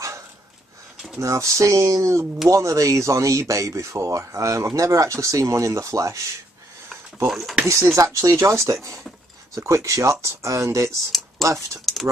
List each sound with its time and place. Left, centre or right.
1.2 s speech: right
7.2 s speech: centre
7.6 s speech: right
11.1 s a sound: centre
11.8 s speech: centre